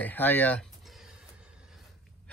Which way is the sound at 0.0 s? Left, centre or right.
Centre.